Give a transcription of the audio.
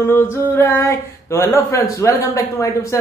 নুজুৰাই। তো hello friends, welcome back to my YouTube channel.